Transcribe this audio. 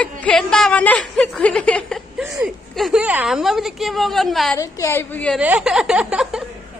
Fanta भने हाम्रोले के मगाउनु भयो अरे, के आइपुग्यो अरे।